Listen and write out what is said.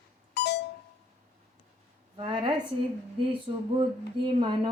Varasiddhi Subuddhi.